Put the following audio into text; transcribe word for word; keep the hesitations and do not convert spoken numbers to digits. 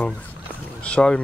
Sorry.